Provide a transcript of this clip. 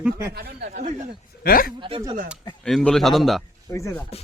হ্যাঁ, এন বলে সাধন দা।